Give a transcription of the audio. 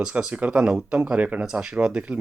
पुरस्कार स्वीकारताना उत्तम कार्य करण्याचा आशीर्वाद देखील.